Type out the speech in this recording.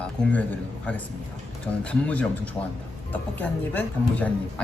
공유해드리도록 하겠습니다. 저는 단무지를 엄청 좋아합니다. 떡볶이 한 입에 단무지 한 입.